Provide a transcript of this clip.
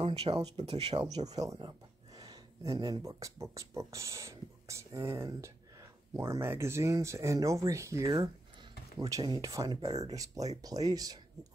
Shelves, but the shelves are filling up. And then books, books, books, books, and more magazines. And over here, which I need to find a better display place.